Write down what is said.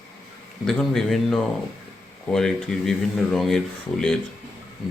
দেখুন, বিভিন্ন কোয়ালিটির বিভিন্ন রঙের ফুলের।